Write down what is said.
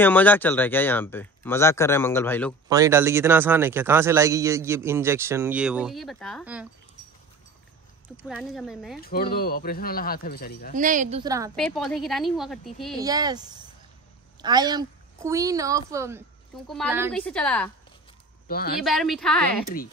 मजाक चल रहा है क्या यहाँ पे? मजाक कर रहे हैं मंगल भाई लोग। पानी डाल देगी, इतना आसान है क्या? कहाँ से लाएगी ये इंजेक्शन ये वो? ये बता, तू पुराने जमाने में छोड़ दो, ऑपरेशन वाला हाथ है बेचारी का। नहीं, दूसरा हाथ। पेड़ पौधे की रानी हुआ करती थी। Yes, I am queen of. तुमको मालूम कैसे चला ये बैर मीठा है?